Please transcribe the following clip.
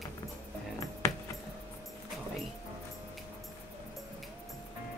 Ayan. Okay.